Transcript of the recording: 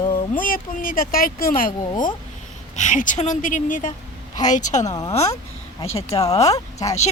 너무 예쁩니다. 깔끔하고 8,000원 드립니다. 8,000원. 아셨죠? 자,